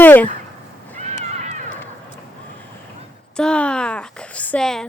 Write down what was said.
Так, все.